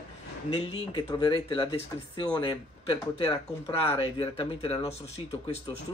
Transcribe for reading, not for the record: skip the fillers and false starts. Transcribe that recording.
Nel link troverete la descrizione per poter comprare direttamente dal nostro sito questo strumento.